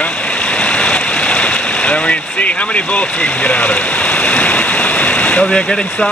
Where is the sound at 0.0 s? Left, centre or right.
Left.